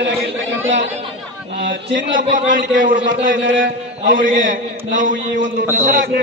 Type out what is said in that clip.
ಆಗಿರ್ತಕ್ಕಂಥ ಚಿನ್ನಪ್ಪ ಕಾಣಿಕೆ ಅವರು ಬರ್ತಾ ಇದ್ದಾರೆ. ಅವರಿಗೆ ನಾವು ಈ ಒಂದು ದಸರಾ.